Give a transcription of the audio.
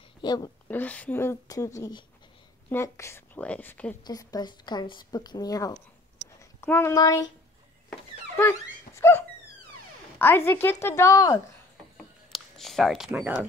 Yeah, let's move to the next place, because this place is kind of spooking me out. Come on, Milani. Come on, let's go. Isaac, get the dog. Sorry, it's my dog.